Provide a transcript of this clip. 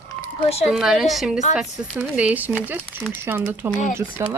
Poşetleri Bunların şimdi saksısını değişmeyeceğiz. Çünkü şu anda tomurcuktalar.